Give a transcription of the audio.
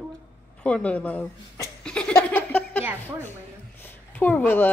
Poor Willow. Yeah, poor Willow. Poor Willow.